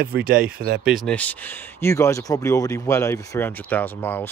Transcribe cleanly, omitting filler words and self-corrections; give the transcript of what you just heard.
Every day for their business. You guys are probably already well over 300,000 miles.